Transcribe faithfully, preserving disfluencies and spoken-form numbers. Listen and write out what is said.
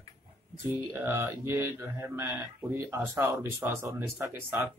जी, ये जो है मैं पूरी आशा और विश्वास और निष्ठा के साथ।